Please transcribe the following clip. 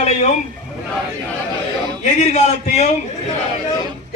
எதிர்காலத்தையும்.